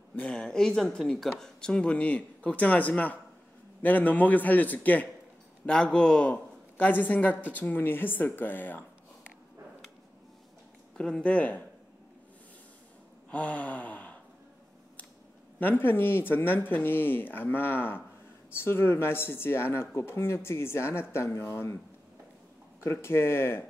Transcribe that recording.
네, 에이전트니까 충분히 걱정하지 마. 내가 너 먹여 살려줄게. 라고까지 생각도 충분히 했을 거예요. 그런데 전 남편이 아마 술을 마시지 않았고 폭력적이지 않았다면 그렇게